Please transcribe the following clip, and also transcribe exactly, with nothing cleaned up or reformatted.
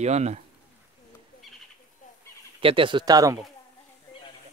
Yona. ¿Qué te asustaron, vos?